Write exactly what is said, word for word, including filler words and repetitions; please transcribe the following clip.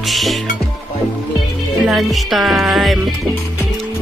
Lunch time.